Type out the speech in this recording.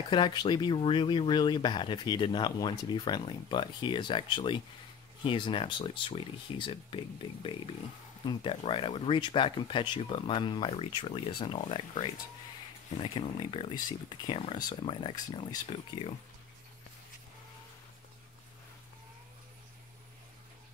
Could actually be really, really bad if he did not want to be friendly, but he is an absolute sweetie. He's a big, big baby. Ain't that right? I would reach back and pet you, but my reach really isn't all that great. And I can only barely see with the camera, so I might accidentally spook you.